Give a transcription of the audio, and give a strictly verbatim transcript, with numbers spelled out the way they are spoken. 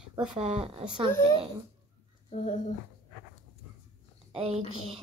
With a, a something. Okay.